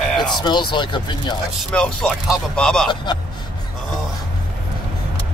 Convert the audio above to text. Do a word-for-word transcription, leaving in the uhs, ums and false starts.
It smells like a vineyard. It smells like Hubba Bubba. Oh.